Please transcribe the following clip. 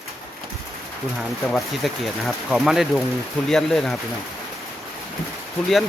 ขุนหาญจังหวัดศรีสะเกษนะครับ เข้ามาในดงทุเรียนเลยนะครับพี่น้อง ทุเรียน